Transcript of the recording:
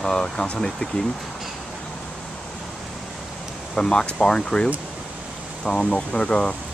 Ganz eine nette Gegend. Beim Max Bar and Grill. Dann am Nachmittag ein